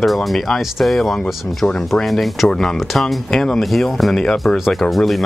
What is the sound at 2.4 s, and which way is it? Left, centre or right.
Speech, centre.